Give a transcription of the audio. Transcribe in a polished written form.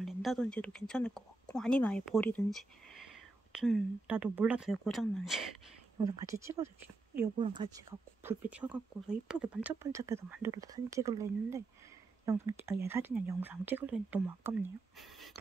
낸다든지도 괜찮을 것 같고 아니면 아예 버리든지. 좀 나도 몰랐어요, 고장난지. 영상 같이 찍어서 여보랑 같이 갖고 불빛 켜갖고서 이쁘게 반짝반짝해서 만들어서 사진 찍으려 했는데 영상, 아니 사진이 아니라 영상 찍으려 했는데 너무 아깝네요.